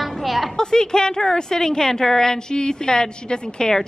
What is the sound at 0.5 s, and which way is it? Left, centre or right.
A woman's voice, centre.